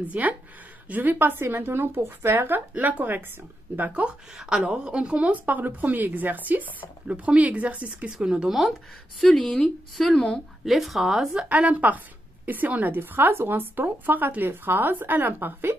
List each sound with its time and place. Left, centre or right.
0.1 s a woman's voice: right; by 10.4 s centre
10.6 s speech: centre
11.4 s a woman's voice: centre